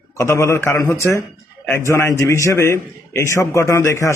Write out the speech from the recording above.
কথা বলার কারণ হচ্ছে, একজন আইনজীবী হিসেবে এই সব ঘটনা দেখে।